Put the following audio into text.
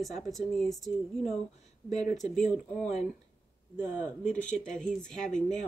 This opportunity is to, you know, better to build on the leadership that he's having now.